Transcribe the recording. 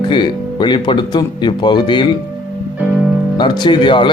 வெளிப்படுத்தும் இப்பகுதியில் நற்செய்தியாளர்.